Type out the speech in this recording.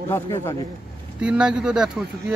तीनों की तो डेथ हो चुकी है।